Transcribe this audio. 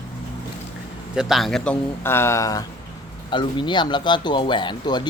จะต่างกันตรงอลูมิเนียมแล้วก็ตัวแหวนตัว